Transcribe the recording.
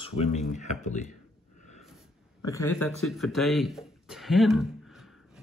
Swimming happily. Okay, that's it for day 10.